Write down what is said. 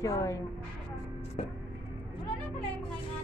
Joy. Wala na pala yung mga.